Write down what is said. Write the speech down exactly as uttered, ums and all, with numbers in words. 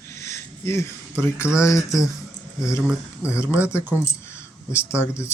І приклеїти герметиком ось так до.